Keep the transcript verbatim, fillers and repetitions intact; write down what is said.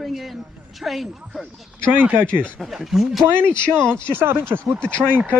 Bring in trained coach. Train coaches. Yeah. By any chance, just out of interest, would the train coach